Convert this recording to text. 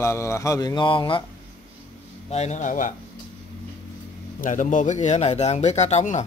Là hơi bị ngon á. Đây nữa nè các bạn. Này Dumbo Big Ear này đang biết cá trống nè.